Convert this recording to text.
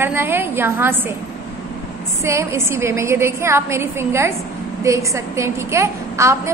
करना है यहाँ से, सेम इसी वे में। ये देखें आप मेरी फिंगर्स देख सकते हैं, ठीक है। आपने।